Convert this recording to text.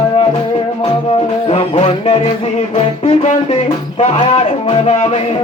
பொன்னரிசி பெட்டி கொண்டு தாயார் மாதாவே.